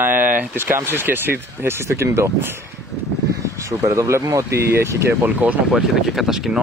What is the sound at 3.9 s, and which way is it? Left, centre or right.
Speech, right.